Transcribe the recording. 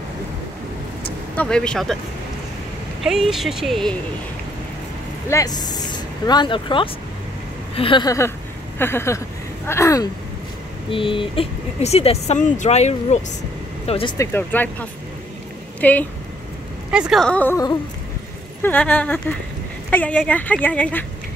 Not very sheltered. Hey Shushi, let's run across. You see there's some dry roads, so I'll just take the dry path. Okay, let's go. Yeah.